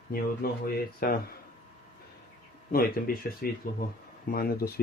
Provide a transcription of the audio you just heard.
Ні одного яйця, ну і тим більше світлого, в мене до світлого.